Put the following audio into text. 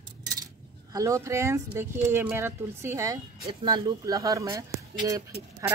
Hello friends, देखिए ये मेरा तुलसी है, इतना लुक लहर में ये हरा।